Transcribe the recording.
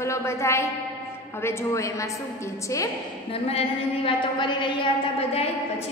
બોલો બધાય. હવે જુઓ એમાં શું કહે છે. નર્મદા નદીની વાતો કરી રહ્યા હતા બધાય. પછી.